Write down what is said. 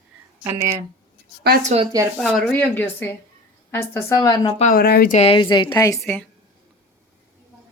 અને પાછો અત્યારે પાવર વયો ગયો છે. આજ તો સવારનો પાવર આવી જાય આવી જાય થાય છે.